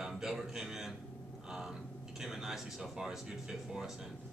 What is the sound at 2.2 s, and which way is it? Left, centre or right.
Speech, centre.